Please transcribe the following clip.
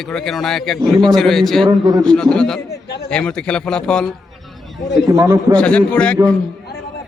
কেননা এক এক গোলে পিছিয়ে রয়েছে সোনাতলা দল। এই মুহূর্তে খেলা ফলাফল একটি মানব শাহজাহানপুর 1।